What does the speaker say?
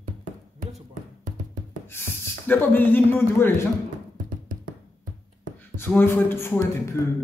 Tu n'as pas bien dit non devant les gens. Souvent, il faut être un peu.